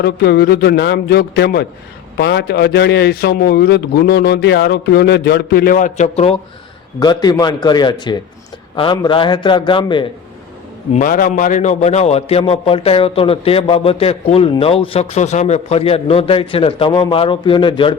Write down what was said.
આરોપીઓ વિરુદ્ધ નામજોગ તેમજ 5 અજાણ્યા ઈસમો વિરુદ્ધ ગુનો નોંધી આરોપીઓને ઝડપી લેવા ચક્રો ગતિમાન કર્યા છે. આમ રાહેત્રા ગામે મારામારીનો બનાવ હત્યામાં પલટાયો હતો અને તે બાબતે કુલ 9 શખ્સો સામે ફરિયાદ નોંધાઈ છે અને તમામ આરોપીઓને ઝડપી.